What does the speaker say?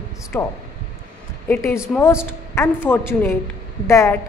Stop. It is most unfortunate that